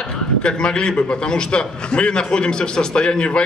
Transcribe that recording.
Как могли бы, потому что мы находимся в состоянии войны.